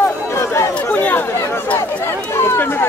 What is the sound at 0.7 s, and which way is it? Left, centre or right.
Chatter, left.